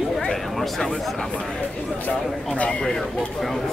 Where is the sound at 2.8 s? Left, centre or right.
Centre.